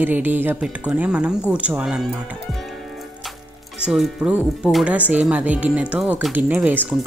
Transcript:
రెడీగా పెట్టుకొని మనం కూర్చోవాలన్నమాట. సో ఇప్పుడు ఉప్పు కూడా సేమ్ అదే గిన్నెతో ఒక గిన్నె వేసుకుంటున్నాను.